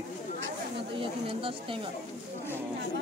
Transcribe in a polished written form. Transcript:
Iya, tinen 10 tenga.